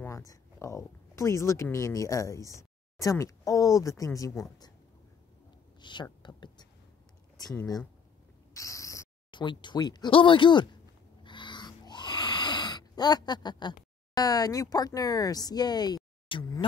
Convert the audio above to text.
Want. Oh, please look at me in the eyes. Tell me all the things you want. Shark puppet. Tina. Tweet, tweet. Oh my god! New partners! Yay! Do not.